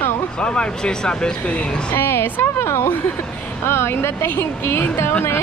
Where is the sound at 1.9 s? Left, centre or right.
Left.